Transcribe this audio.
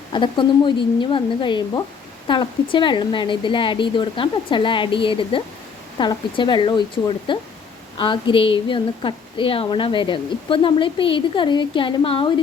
അതൊക്കെ ഒന്ന് മൊരിഞ്ഞ് വന്ന് കഴിയുമ്പോൾ തിളപ്പിച്ച വെള്ളം വേണം ഇതിൽ ആഡ് ചെയ്ത് കൊടുക്കാൻ. പച്ചവെള്ളം ആഡ് ചെയ്യരുത്. തിളപ്പിച്ച വെള്ളം ഒഴിച്ച് കൊടുത്ത് ആ ഗ്രേവി ഒന്ന് കട്ടിയാവണ വരെ. ഇപ്പോൾ നമ്മളിപ്പോൾ ഏത് കറി വെക്കാലും ആ ഒരു